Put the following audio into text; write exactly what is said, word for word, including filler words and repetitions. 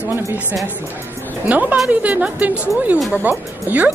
Want to be sassy. Nobody did nothing to you, bro. Bro. You're